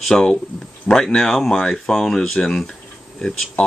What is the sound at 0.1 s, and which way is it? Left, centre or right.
Speech, centre.